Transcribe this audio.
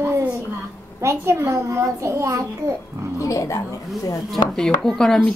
綺麗だね。ちゃんと横から見。